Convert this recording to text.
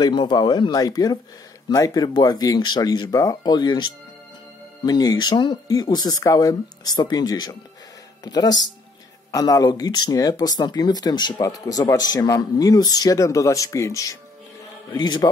Odejmowałem najpierw była większa liczba, odjąć mniejszą i uzyskałem 150. To teraz analogicznie postąpimy w tym przypadku. Zobaczcie, mam minus 7 dodać 5. Liczba